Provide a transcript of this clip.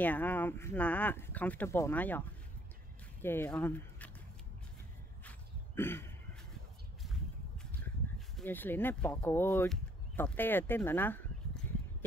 Nó comfortable nó vậy. Thì usually này bỏ cô tỏ tê tên là nó.